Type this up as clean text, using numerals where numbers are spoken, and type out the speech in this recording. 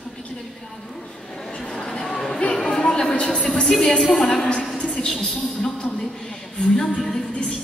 Compliqué d'allumer la radio, je le reconnais. Mais au volant de la voiture, c'est possible. Et à ce moment-là, vous écoutez cette chanson, vous l'entendez, vous l'intégrez, vous décidez.